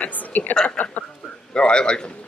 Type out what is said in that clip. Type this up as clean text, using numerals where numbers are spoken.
No, I like them.